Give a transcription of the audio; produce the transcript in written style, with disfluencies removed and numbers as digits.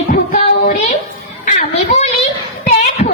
খোকা ওরে। আমি বলি দেখো।